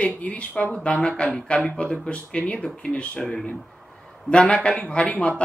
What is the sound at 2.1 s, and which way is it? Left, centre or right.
Speech, left.